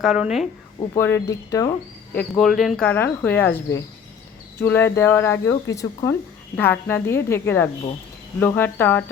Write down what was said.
কারণে উপরের দিকটাও এক গোল্ডেন কালার হয়ে আসবে। চুলায় দেওয়ার আগেও কিছুক্ষণ ঢাকনা দিয়ে ঢেকে রাখবো। লোহার তাওয়াটা।